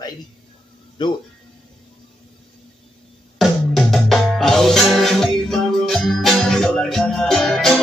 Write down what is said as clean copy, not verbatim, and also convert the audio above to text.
Baby. Do it. I was gonna leave my room until I got high.